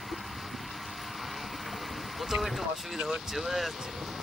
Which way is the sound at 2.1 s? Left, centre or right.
Centre.